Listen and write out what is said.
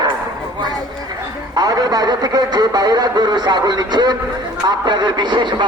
আমাদের বাজার থেকে যে বাইরা গরু ছাগল নিচ্ছেন, আপনাদের বিশেষ।